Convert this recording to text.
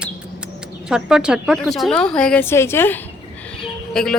ছটপট ছটপট করছে। চলো হয়ে গেছে, এই যে এগুলো।